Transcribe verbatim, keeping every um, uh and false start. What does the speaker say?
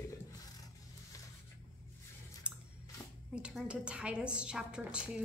We turn to Titus chapter two.